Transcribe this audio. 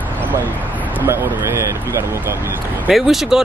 I might order ahead. If you got to walk up, we just take it. Maybe we should go.